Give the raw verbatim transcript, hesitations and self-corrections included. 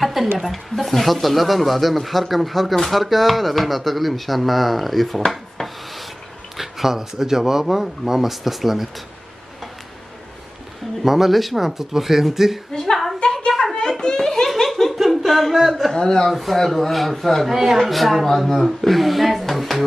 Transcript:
نحط اللبن. نحط اللبن وبعدين بنحركه بنحركه بنحركه لبين ما تغلي مشان ما يفرط. خلص اجا بابا، ماما استسلمت. ماما ليش ما عم تطبخي انت؟ ليش ما عم تحكي حماتي؟ أنا عم ساعده، أنا عم ساعده. أيه عم ساعده. مع النار. لازم.